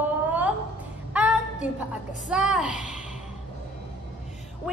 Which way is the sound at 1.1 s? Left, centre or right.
Centre.